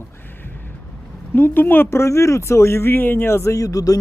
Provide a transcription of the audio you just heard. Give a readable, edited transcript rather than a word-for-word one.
Ну, думаю, провірю цього Євгенія, заїду до.